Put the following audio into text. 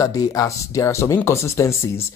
That there are some inconsistencies.